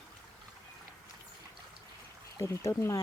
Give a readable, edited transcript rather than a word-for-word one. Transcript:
เป็นต้นไม้